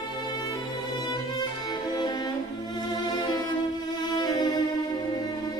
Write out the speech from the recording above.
(no speech)